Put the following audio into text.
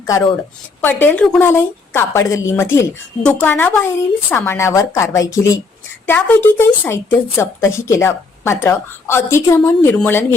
Road, Patel रुग्णालय, कापड गल्लीमधील दुकानाबाहेरील सामानावर कारवाई केली. त्यापैकी काही साहित्य जप्तही केलं. मात्र अतिक्रमण निर्मूलन.